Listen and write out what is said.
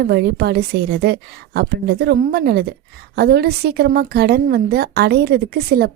வழிபாடு செய்கிறது அப்படின்றது ரொம்ப நல்லது. அதோடு சீக்கிரமாக கடன் வந்து அடையிறதுக்கு சில